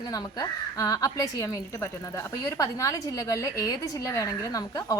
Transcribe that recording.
നമുക്ക് അപ്ലൈ ചെയ്യാൻ വേണ്ടിയിട്ട് പറ്റുന്നത്. അപ്പോൾ ഈ ഒരു 14 ജില്ലകളിൽ ഏത് ജില്ല വേണമെങ്കിലും നമുക്ക്.